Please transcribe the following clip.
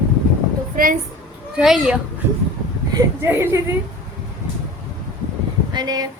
તો ફ્રેન્ડ્સ, જોઈ લ્યો, જોઈ લીધી. અને.